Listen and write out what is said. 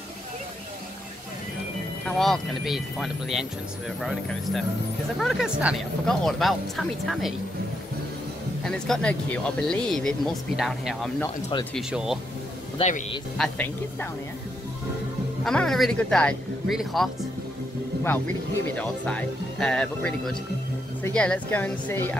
How hard can it be to find a bloody entrance to a roller coaster? There's a roller coaster down here I forgot all about. Tammy Tammy. And it's got no queue. I believe it must be down here. I'm not entirely too sure. Well, there it is. I think it's down here. I'm having a really good day. Really hot. Well, really humid, I'd say. But really good. So yeah, let's go and see.